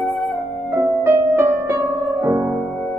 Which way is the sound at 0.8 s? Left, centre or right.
Right.